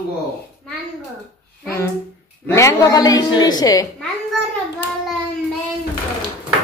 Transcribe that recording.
Mango বলে ইংলিশে। Mango বলে ম্যাঙ্গো।